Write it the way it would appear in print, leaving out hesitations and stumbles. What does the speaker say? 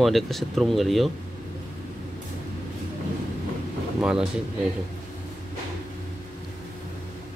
Ada kesetrum kali yo. Mana sih itu?